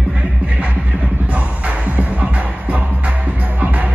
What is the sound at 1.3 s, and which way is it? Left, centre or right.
Music, right.